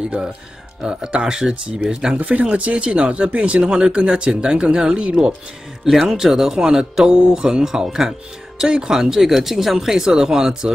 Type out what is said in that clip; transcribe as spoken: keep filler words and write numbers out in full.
一个呃大师级别，两个非常的接近哦。这变形的话呢，更加简单，更加的利落。两者的话呢都很好看。这一款这个镜像配色的话呢，则。